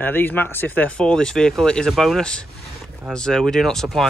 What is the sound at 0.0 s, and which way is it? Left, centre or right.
Speech, centre.